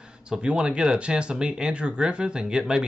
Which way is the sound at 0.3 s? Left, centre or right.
Right.